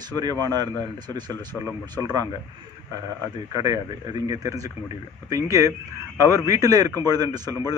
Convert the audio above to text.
ஐஸ்வர்யவானாக இருந்தார் என்று சொல்லி சிலர் சொல்கிறாங்க. அது கிடையாது. அது இங்கே தெரிஞ்சுக்க முடியுது. அப்போ இங்கே அவர் வீட்டிலே இருக்கும் பொழுது என்று சொல்லும்பொழுது.